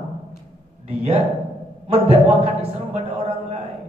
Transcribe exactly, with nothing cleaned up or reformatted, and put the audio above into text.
Dia mendakwahkan Islam pada orang lain.